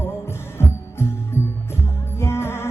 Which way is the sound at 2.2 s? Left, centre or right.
Left.